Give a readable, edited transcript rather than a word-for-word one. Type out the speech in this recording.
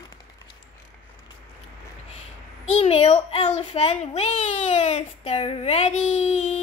Email elephant wins. The ready.